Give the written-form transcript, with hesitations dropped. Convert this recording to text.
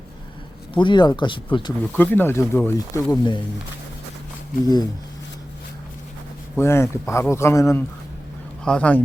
불이 날까 싶을 정도로 겁이 날 정도로 뜨겁네. 이게 고양이한테 바로 가면은 화상이.